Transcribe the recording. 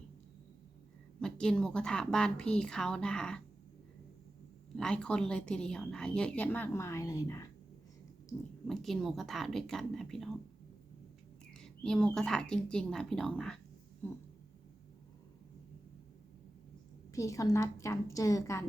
มากินหมูกระทะบ้านพี่เขานะคะ หลายคนเลยทีเดียวนะ เยอะแยะมากมายเลยนะ มากินหมูกระทะด้วยกันนะพี่น้อง นี่หมูกระทะจริง ๆ นะพี่น้องนะ พี่เขานัดกันเจอกัน